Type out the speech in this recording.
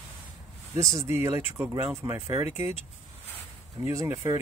This is the electrical ground for my Faraday cage. I'm using the Faraday